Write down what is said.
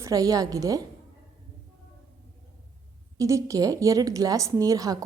Fry ಆಗಿದೆ. ಇದಕ್ಕೆ 2 glass ನೀರು.